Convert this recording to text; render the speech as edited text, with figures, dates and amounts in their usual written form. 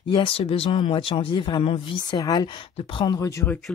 Il y a ce besoin au mois de janvier vraiment viscéral de prendre du recul.